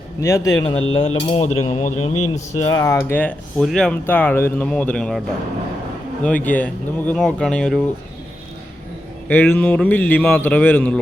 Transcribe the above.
ഇനി അത്യാവശ്യം നല്ല നല്ല മോതിരങ്ങൾ, മോതിരങ്ങൾ മീൻസ് ആകെ 1 ഗ്രാം താഴെ വരുന്ന മോതിരങ്ങളാട്ടോ. ഇത് നോക്കിയേ, ഇത് നമുക്ക് നോക്കുകയാണെങ്കിൽ ഒരു 700 മില്ലി മാത്രമേ വരുന്നുള്ളൂ.